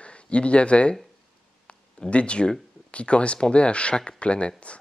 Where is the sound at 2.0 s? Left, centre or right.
Left.